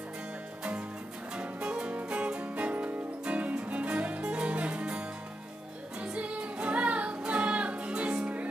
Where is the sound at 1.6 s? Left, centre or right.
Right.